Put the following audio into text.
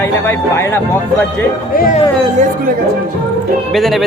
না ভাই, বাইরে না বক্স বাজছে। লেজ খুলে গেছে। বেঁধে নে।